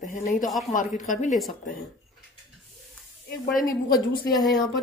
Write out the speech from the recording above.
हैं, नहीं तो आप मार्केट का भी ले सकते हैं। एक बड़े नींबू का जूस लिया है यहाँ पर।